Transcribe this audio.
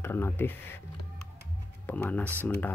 Alternatif pemanas sementara.